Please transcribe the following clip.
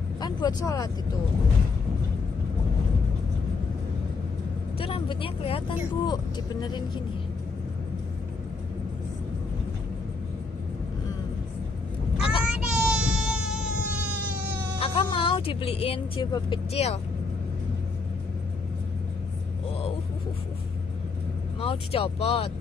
Kan buat sholat itu. Itu rambutnya kelihatan, Bu. Dibenerin gini. Aka mau dibeliin jilbab kecil. Oh, mau dicopot.